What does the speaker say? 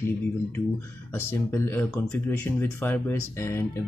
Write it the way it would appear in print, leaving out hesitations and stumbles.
We will do a simple configuration with Firebase, and